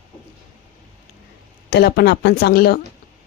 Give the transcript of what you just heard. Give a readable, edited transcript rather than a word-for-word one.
त्याला पण आपण चांगलं.